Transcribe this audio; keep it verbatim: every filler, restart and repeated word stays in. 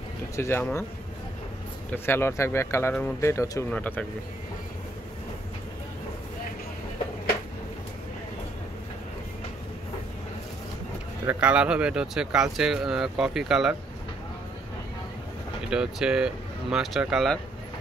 এটা হচ্ছে জামা, এটা সালোয়ার থাকবে এক কালারের মধ্যে, এটা হচ্ছে ওড়নাটা থাকবে। এটা কালার হবে, এটা হচ্ছে কালচে কফি কালার, এটা হচ্ছে মাস্টার কালার।